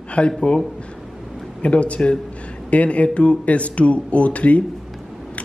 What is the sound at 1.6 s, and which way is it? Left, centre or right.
Speech, left.